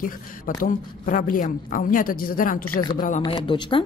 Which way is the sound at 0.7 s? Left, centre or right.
Left.